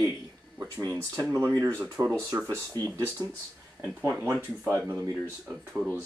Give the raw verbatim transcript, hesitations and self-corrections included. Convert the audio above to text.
eighty, which means ten millimeters of total surface feed distance and zero point one two five millimeters of total.